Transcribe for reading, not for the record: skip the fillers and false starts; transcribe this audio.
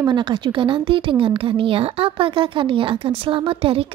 Bagaimanakah juga nanti dengan Kania? Apakah Kania akan selamat dari